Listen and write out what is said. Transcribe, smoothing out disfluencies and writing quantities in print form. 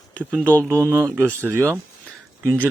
Tüpün dolduğunu gösteriyor. Güncel.